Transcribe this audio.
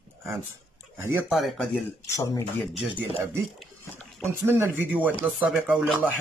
هانت هذه هي الطريقة ديال التشرميل ديال الدجاج ديال العبدي. ونتمنى الفيديوهات لا السابقة ولا.